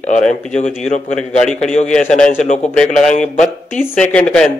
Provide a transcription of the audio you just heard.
और MPJ को 0 पकड़ के गाड़ी खड़ी होगी। SN9 से लोको ब्रेक लगाएंगे। 32 सेकंड का।